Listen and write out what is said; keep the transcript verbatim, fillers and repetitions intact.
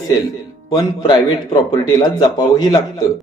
असेल, पण प्रायव्हेट प्रॉपर्टीला जपावंही लागतं.